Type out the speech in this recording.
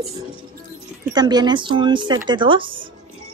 Y también es un set de 2.